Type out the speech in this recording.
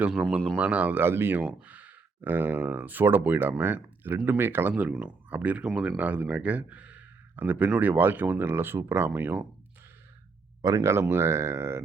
சம்மந்தமான அதுலேயும் சோட போயிடாமல் ரெண்டுமே கலந்துருக்கணும். அப்படி இருக்கும்போது என்ன ஆகுதுனாக்க, அந்த பெண்ணுடைய வாழ்க்கை வந்து நல்லா சூப்பராக அமையும். வருங்கால.